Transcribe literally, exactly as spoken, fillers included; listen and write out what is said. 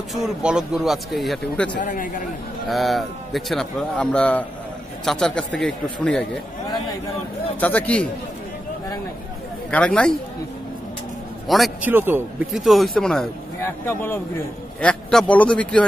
প্রচুর বলদ গরু আজকে এই হাটে উঠেছে, দেখছেন আপনারা। আমরা চাচার কাছ থেকে একটু শুনি আগে। চাচা, কি গারাক নাই? অনেক ছিল তো, বিক্রি তো হয়েছে মনে হয়। একটা বলদ বিক্রি একটা বলদও বিক্রি হয়।